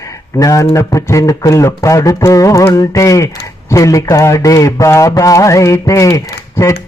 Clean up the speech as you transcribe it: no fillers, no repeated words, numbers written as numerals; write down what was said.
జ్ఞానపు చినుకులు పడుతూ ఉంటే చెలికాడే బాబా అయితే.